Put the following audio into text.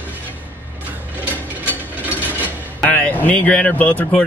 All right, me and Grant are both recording.